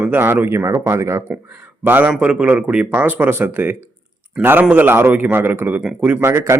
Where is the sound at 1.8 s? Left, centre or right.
Right.